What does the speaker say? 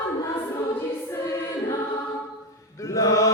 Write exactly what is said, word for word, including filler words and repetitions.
Panna zrodzi syna. Dla